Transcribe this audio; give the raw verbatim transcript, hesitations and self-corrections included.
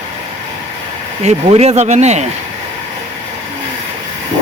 এই বইরে যাবে নে।